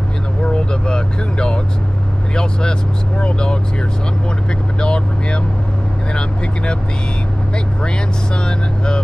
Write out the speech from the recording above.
in the world of coondogs, but he also has some squirrel dogs here. So I'm going to pick up a dog from him, and then I'm picking up the, I think, grandson of